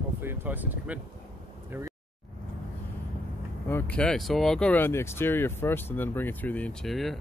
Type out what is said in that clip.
Hopefully entice you to come in. Here we go. Okay, so I'll go around the exterior first and then bring it through the interior.